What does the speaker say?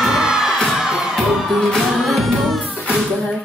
Don't be mad, no, you can have.